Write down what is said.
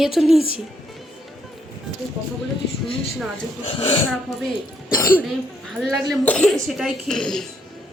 তো নিয়েছি। তোর কথা বলে তুই শুনিস না যে তোর শরীর খারাপ হবে, মানে ভাল লাগলে মুখে সেটাই খেয়ে নিস।